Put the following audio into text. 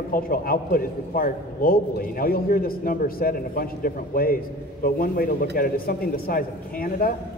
Agricultural output is required globally. Now you'll hear this number said in a bunch of different ways, but one way to look at it is something the size of Canada.